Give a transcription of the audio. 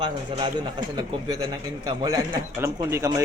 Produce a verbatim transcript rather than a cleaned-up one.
Sarado na kasi nag-compute ng income, wala na. Alam ko hindi ka.